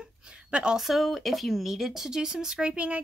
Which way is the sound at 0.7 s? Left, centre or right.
Centre.